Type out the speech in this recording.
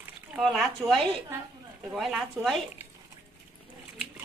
Cho lá chuối, phải gói lá chuối.